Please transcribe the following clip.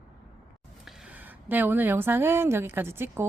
네, 오늘 영상은 여기까지 찍고.